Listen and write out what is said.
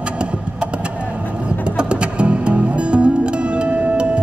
(no speech)